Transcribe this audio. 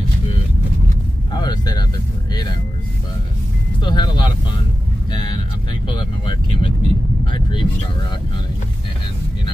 Food. I would have stayed out there for 8 hours, but still had a lot of fun, and I'm thankful that my wife came with me. I dream about rock hunting, and you know,